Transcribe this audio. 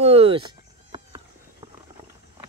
Bagus.